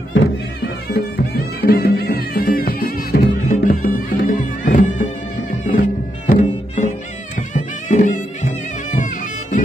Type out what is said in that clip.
(no speech)